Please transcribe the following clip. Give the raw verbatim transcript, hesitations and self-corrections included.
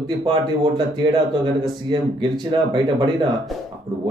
కొద్దిపాటి ఓట్ల తేడాతో కనుక సీఎం గెలిచినా బయటపడినా అప్పుడు.